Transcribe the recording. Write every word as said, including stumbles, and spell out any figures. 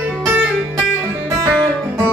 (no speech)